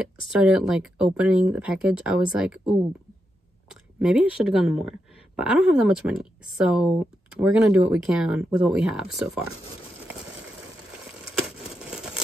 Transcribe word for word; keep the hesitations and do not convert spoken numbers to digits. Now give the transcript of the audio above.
Started like opening the package, I was like, ooh, maybe I should have gotten more, but I don't have that much money, so we're gonna do what we can with what we have so far.